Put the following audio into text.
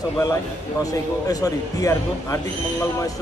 सबैलाई दसैँको, ए सरी, तिहारको हार्दिक मङ्गलमय।